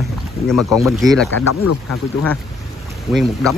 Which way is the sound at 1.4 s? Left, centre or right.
Left.